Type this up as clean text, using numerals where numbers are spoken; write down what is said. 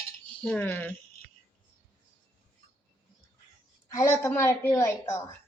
હાલો, તમારે પીવાય તો.